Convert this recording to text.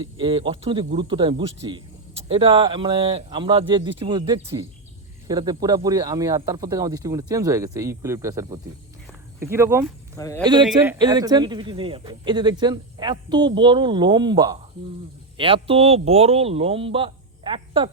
অর্থনৈতিক গুরুত্বটা আমি বুঝছি। এটা মানে আমরা যে দৃষ্টিভঙ্গি দেখছি সেটাতে পুরোপুরি আমি, আর তারপর থেকে আমার দৃষ্টিভঙ্গি চেঞ্জ হয়ে গেছে ইউক্যালিপটাসের প্রতি। কীরকম? এই যে দেখছেন, এই যে দেখছেন, এই যে দেখছেন, এত বড় লম্বা, এত বড় লম্বা একটা।